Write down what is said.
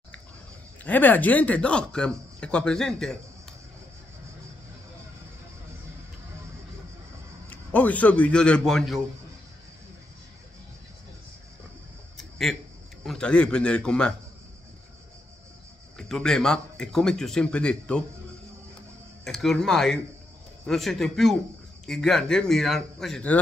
E beh, gente Doc è qua presente. Ho visto il video del buon Joe e non te la devi prendere con me. Il problema è, come ti ho sempre detto, è che ormai non siete più il grande Milan, ma siete una